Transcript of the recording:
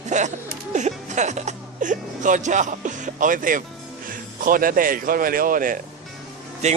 โคตรชอบ เอาไป10โคตรณเดชน์โคตรมาริโอเนี่ย จริง